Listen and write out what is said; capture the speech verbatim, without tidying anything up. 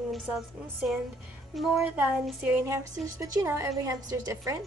Themselves in sand more than Syrian hamsters, but you know, every hamster is different.